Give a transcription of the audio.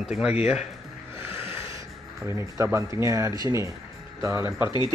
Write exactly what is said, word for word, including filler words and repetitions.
Banting lagi ya. Kali ini kita bantingnya di sini. Kita lempar tinggi-tinggi.